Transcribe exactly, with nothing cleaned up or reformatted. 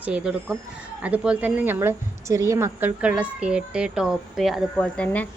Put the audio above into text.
ചെയ്ത് കൊടുക്കും. അതുപോലെ തന്നെ നമ്മൾ ചെറിയ മക്കൾക്കുള്ള സ്കേർട്ട്, ടോപ്പ്, അതുപോലെ തന്നെ.